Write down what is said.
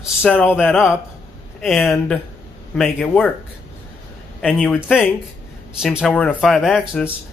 Set all that up and make it work. And you would think, seems how we're in a 5-axis,